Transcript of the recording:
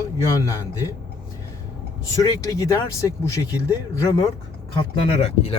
Yönlendi. Sürekli gidersek bu şekilde römork katlanarak ilerler.